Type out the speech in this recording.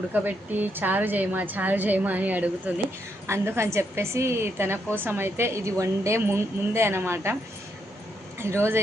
ఉడకబెట్టి చారు చేయమా చారు చేయమా అని అడుగుతుంది. అందుకని చెప్పేసి తన కోసం అయితే ఇది వన్ డే ముందే అనమాట. ఈరోజు.